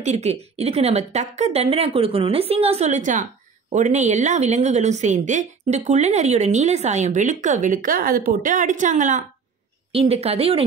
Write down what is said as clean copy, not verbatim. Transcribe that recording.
இதுக்கு நம்ம தக்க தண்டனை கொடுக்கணும்னு சிங்கம் சொல்லுச்சான். உடனே எல்லா விலங்குகளும் சேர்ந்து இந்த குள்ளநரியோட நீல சாயம் வெளுக்க வெளுக்க அதை போட்டு அடிச்சாங்களாம். இந்த கதையோட